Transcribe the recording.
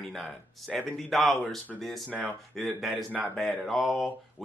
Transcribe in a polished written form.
$70 for this now. That is not bad at all.